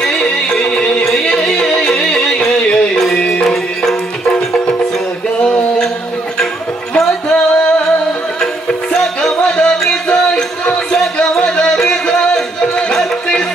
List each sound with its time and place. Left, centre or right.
0.0 s music: centre
1.2 s yodeling: centre
3.2 s music: centre
8.9 s music: centre